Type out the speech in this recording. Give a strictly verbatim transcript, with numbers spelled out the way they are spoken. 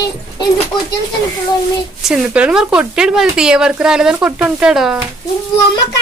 ఎందుకు వచ్చింది చిన్నపిల్లల్ని? చిన్నపిల్లలు మరి కొట్టాడు, మరి ఏ వరకు రాలేదని కొట్టుంటాడు. బొమ్మ.